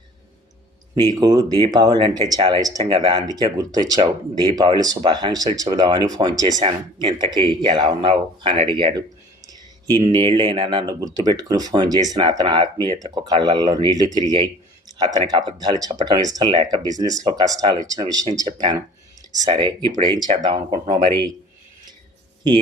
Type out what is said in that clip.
నీకు దీపావళి అంటే చాలా ఇష్టం కదా, అందుకే గుర్తొచ్చావు. దీపావళి శుభాకాంక్షలు చెబుదామని ఫోన్ చేశాను. ఇంతకీ ఎలా ఉన్నావు అని అడిగాడు. ఇన్నేళ్ళైనా నన్ను గుర్తుపెట్టుకుని ఫోన్ చేసిన అతని ఆత్మీయతకు కళ్ళల్లో నీళ్లు తిరిగాయి. అతనికి అబద్ధాలు చెప్పడం ఇష్టం లేక బిజినెస్లో కష్టాలు వచ్చిన విషయం చెప్పాను. సరే, ఇప్పుడు ఏం చేద్దాం అనుకుంటున్నావు మరి?